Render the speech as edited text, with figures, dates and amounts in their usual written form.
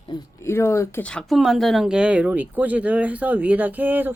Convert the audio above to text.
이렇게 작품 만드는 게 이런 잎꽂이들 해서 위에다 계속.